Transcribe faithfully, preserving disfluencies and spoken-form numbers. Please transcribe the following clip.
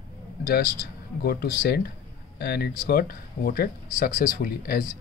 Just go to send and it's got voted successfully. As